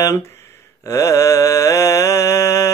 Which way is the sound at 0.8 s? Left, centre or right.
Left.